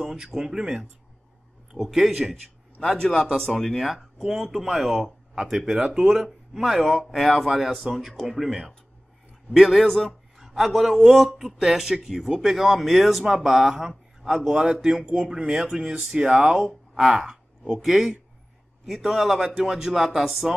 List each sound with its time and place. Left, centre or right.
0.0 s speech: centre
3.3 s speech: centre
5.8 s speech: centre
6.9 s a man's voice: centre
10.4 s speech: centre